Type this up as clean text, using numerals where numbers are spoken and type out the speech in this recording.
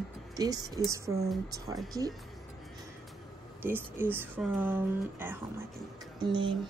This is from Target. This is from At Home, I think. And then